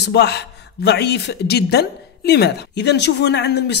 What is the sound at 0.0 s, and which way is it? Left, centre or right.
Speech, left.